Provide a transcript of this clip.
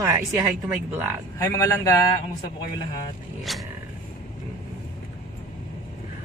Say hi to my vlog. Hi mga langga, kamusta po kayo lahat? Ayan.